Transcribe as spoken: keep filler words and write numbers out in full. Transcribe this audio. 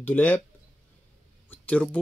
الدولاب والتربو.